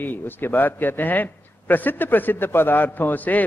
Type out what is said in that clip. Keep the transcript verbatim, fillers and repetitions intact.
उसके बाद कहते हैं प्रसिद्ध प्रसिद्ध पदार्थों से।